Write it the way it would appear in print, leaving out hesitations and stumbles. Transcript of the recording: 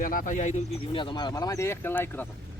त्याला आता या इथून घेऊन यायचा मला मला माहिती आहे एकट्याला ऐकत आता.